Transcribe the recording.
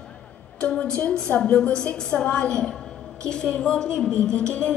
तो मुझे उन सब लोगों से एक सवाल है कि फिर वो अपनी बीवी के लिए।